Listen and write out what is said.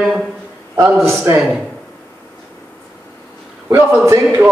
Understanding. We often think,